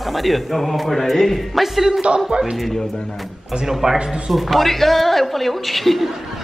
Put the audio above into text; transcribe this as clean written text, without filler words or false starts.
Maria. Não, vamos acordar ele? Mas se ele não tá lá no quarto? Ele ali, ó, danado. Fazendo parte do sofá. Ah, eu falei, onde que...